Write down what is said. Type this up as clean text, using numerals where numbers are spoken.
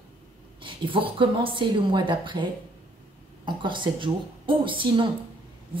Et vous recommencez le mois d'après, encore 7 jours, ou sinon,